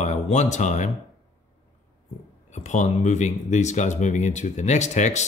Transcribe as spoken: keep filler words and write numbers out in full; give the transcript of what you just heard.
One time upon moving these guys moving into the next hex.